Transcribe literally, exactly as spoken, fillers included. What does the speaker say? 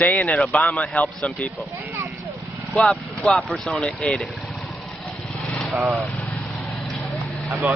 Saying that Obama helped some people. Qua, qua persona ere? Uh, about.